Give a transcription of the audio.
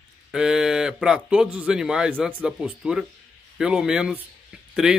Para todos os animais antes da postura, pelo menos 3